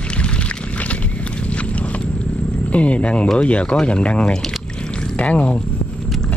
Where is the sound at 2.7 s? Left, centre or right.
Left.